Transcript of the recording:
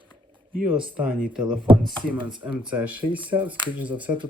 І останній телефон Siemens MC60. Скоріш за все, тут.